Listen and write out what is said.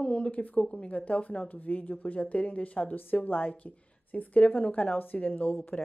Mundo que ficou comigo até o final do vídeo, por já terem deixado o seu like. Se inscreva no canal se é novo por